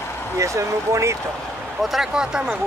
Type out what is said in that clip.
Y eso es muy bonito. Otra cosa me